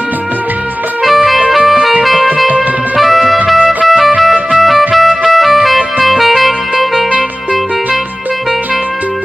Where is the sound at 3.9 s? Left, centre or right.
Centre.